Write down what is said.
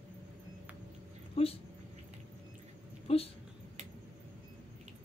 Puss. Puss.